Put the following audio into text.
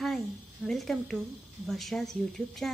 Hi, welcome to Varsha's YouTube channel.